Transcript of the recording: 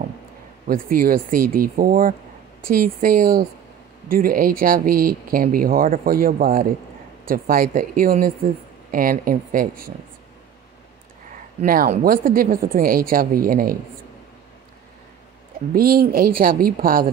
With fewer CD4 T cells due to HIV, can be harder for your body to fight the illnesses and infections. Now, what's the difference between HIV and AIDS? Being HIV positive